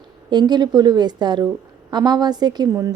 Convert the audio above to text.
ఎంగిలి పూలు వేస్తారు. అమావాస్యకి ముందు.